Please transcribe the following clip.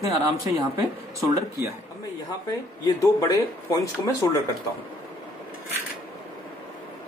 आराम से यहाँ पे सोल्डर किया है। अब मैं यहाँ पे ये दो बड़े पॉइंट्स को मैं सोल्डर करता हूँ।